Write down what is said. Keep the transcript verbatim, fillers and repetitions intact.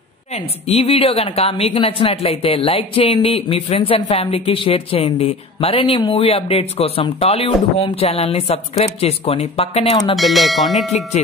Friends, ఈ video గనక మీకు నచ్చినట్లయితే లైక్ చేయండి, మీ ఫ్రెండ్స్ అండ్ ఫ్యామిలీకి షేర్ చేయండి. మరిన్ని మూవీ అప్డేట్స్ కోసం టాలీవుడ్ హోమ్ ఛానల్ ని సబ్స్క్రైబ్ చేసుకొని పక్కనే ఉన్న బెల్ ఐకాన్ ని క్లిక్ చేయండి.